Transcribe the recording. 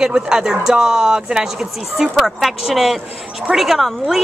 Good with other dogs, and as you can see, super affectionate. She's pretty good on leash.